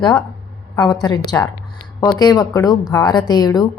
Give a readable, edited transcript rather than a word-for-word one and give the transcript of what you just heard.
అవతరించారు. ఒకే ఒక్కడు భారతీయుడు.